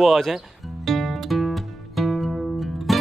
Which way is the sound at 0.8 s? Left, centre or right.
Centre.